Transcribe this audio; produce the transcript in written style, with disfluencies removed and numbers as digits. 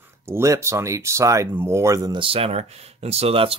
lips on each side more than the center, and so that's